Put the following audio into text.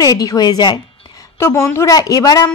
Ready হয়ে যায়। তো বন্ধুরা, এবার।